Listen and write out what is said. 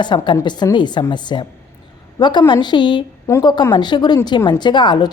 కనిపిస్తుంది ఈ సమస్య. ఒక మనిషి ఇంకొక మనిషి గురించి మంచిగా.